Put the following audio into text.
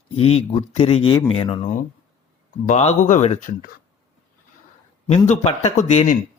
ఈ గుర్తెరిగే మేనును బాగుగా వెడుచుండు. మిందు పట్టకు దేనిని.